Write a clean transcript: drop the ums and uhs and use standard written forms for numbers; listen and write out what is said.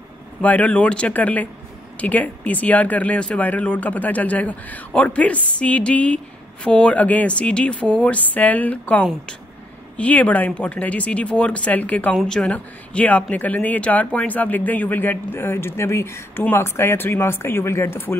Viral load check कर लें, ठीक है, PCR कर लें, उससे वायरल लोड का पता चल जाएगा। और फिर CD4 again, CD4 cell count, ये बड़ा इंपॉर्टेंट है जी। CD4 cell के काउंट जो है ना, ये आपने कर लेने। ये 4 पॉइंट्स आप लिख दें, you will get जितने भी 2 मार्क्स का या 3 मार्क्स का, you will get the full।